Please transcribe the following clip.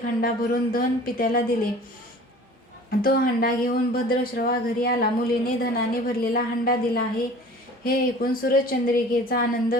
हंडा भरून धन पित्याला दिले. तो हंडा घेऊन भद्रश्रवा घरी आला. मुलीने धनाने भरलेला हंडा दिला आहे हे ऐकून सुरतचंद्रिकेचा आनंद.